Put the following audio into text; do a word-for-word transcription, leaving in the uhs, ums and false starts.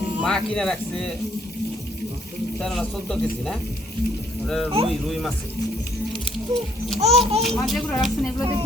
মা কিনে রাখছে তেরো না চোদ্দ কেজি না, ওটা রুই রুই মাছ। মাছ যেগুলো রাখছেন এগুলো।